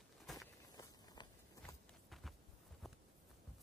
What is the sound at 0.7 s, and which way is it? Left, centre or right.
Walk, centre.